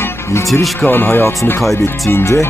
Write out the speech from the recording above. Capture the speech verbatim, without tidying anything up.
İlteriş Kağan hayatını kaybettiğinde